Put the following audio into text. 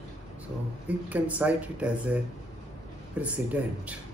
So we can cite it as a precedent.